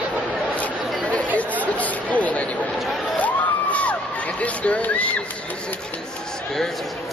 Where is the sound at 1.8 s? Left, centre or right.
Left.